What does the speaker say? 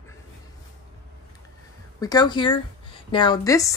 We go here. Now this